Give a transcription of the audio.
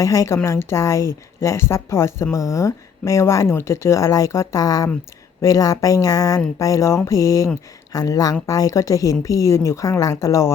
ให้กำลังใจและ support เสมอ ไม่ว่าหนูจะเจออะไรก็ตาม เวลาไปงานไปร้องเพลง หันหลังไปก็จะเห็นพี่ยืนอยู่ข้างหลังตลอด